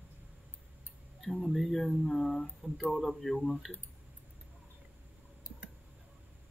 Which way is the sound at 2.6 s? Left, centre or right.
Right.